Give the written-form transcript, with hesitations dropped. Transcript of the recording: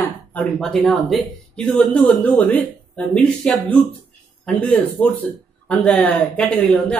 அப்படின்னு பார்த்தீங்கன்னா வந்து இது வந்து ஒரு Ministry of Youth and Sports அந்த கேட்டகரியில் வந்து.